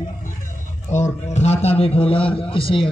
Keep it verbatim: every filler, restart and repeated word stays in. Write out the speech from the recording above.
और खाता भी खोला किसी।